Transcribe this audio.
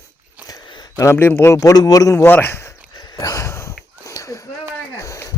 நான் அப்படியே பொடுக்கு பொடுக்குன்னு போகிறேன்.